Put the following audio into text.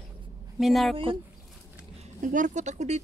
Minarkot. Nagmarkot ako dito.